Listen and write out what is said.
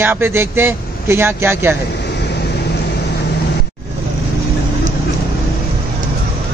यहाँ पे देखते हैं कि यहाँ क्या क्या है।